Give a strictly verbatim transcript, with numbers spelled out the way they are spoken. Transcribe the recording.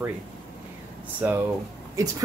Free. So it's